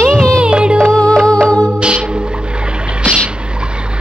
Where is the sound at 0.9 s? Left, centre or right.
Left.